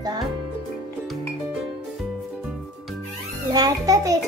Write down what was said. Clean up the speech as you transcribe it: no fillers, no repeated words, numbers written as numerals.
നേരത്തെ തേച്ച്.